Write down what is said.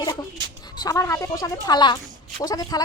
দেখো সবার হাতে প্রসাদের থালা, প্রসাদের থালা।